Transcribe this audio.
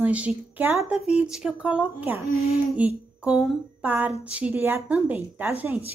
De cada vídeo que eu colocar e compartilhar também, tá, gente?